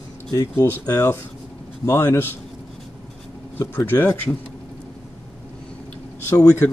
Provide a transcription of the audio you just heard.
equals F minus the projection. So we could